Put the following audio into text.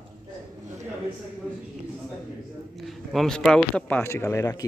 Vamos para outra parte, galera, aqui.